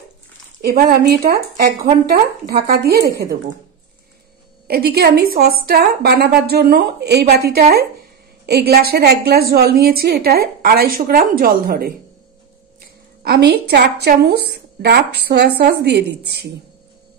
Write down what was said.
এবার আমি এটা 1 ঘন্টা ঢাকা দিয়ে রেখে দেবো। এদিকে আমি সসটা বানাবার জন্য এই বাটিটায় এই গ্লাসের 1 গ্লাস জল নিয়েছি, এটায় 250 গ্রাম জল ধরে। আমি 4 চামচ dark soya sauce দিয়ে দিচ্ছি।